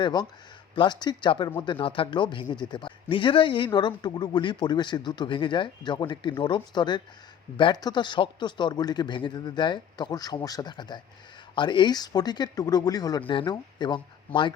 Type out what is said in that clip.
এবং প্লাস্টিক চাপের মধ্যে না থাকলেও ভেঙে যেতে পারে। নিজেরাই এই নরম টুকরোগুলি পরিবেশে দ্রুত ভেঙে যায়। যখন একটি নরম স্তরের ব্যর্থতা শক্ত স্তরগুলিকে ভেঙে যেতে দেয়, তখন সমস্যা দেখা দেয়। আর এই স্ফটিকের টুকরোগুলি হলো ন্যানো এবং মাইক্রো।